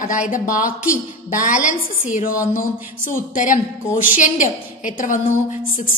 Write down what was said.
അതായത് ബാക്കി ബാലൻസ് 0 വന്നു. സോ ഉത്തരം കോഷ്യന്റ് എത്ര വന്നു?